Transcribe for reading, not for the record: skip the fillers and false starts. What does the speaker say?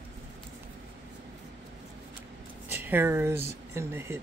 Terrors in the Hit.